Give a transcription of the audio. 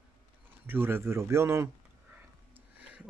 Dziurę wyrobioną.